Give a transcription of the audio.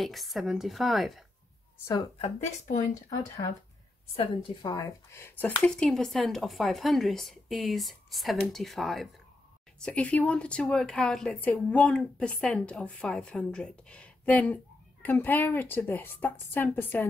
Makes 75. So at this point, I'd have 75. So 15% of 500 is 75. So if you wanted to work out, let's say 1% of 500, then compare it to this. That's 10%,